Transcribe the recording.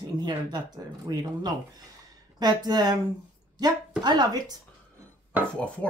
In here that we don't know. But yeah, I love it. A 4.